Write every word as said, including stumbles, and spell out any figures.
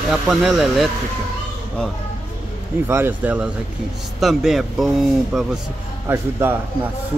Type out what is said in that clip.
É a panela elétrica, ó. Tem várias delas aqui. Isso também é bom para você ajudar na sua.